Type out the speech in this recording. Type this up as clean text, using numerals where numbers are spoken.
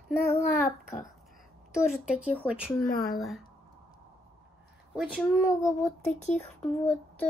На лапках тоже таких очень мало. Очень много вот таких вот.